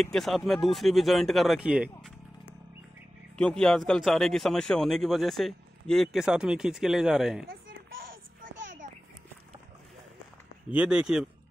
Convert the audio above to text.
एक के साथ में दूसरी भी जॉइंट कर रखी है, क्योंकि आजकल चारे की समस्या होने की वजह से ये एक के साथ में खींच के ले जा रहे हैं। ये देखिए।